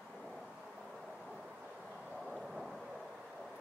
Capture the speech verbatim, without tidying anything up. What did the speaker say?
(no speech)